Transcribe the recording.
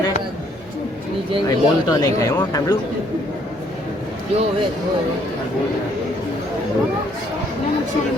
અહીં બોલતો નહીં કાંઈ હો, સાંભળ્યું? જો.